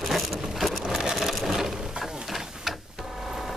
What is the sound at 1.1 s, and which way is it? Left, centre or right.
Sewing machine, centre.